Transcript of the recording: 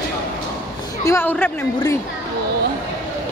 Iwak urip nek mburi. Oh.